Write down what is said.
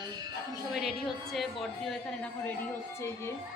এখন সবাই রেডি হচ্ছে, বড়দিও এখানে দেখো রেডি হচ্ছে। এই যে।